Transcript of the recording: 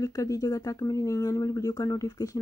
Click कर दीजिएगा ताकि मेरी नई आने वाली वीडियो का नोटिफिकेशन।